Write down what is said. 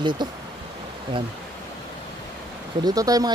Ito. Yan. So dito tayo mga